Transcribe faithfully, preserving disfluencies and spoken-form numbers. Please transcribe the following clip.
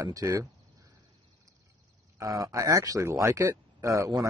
To. Uh, I actually like it. Uh, when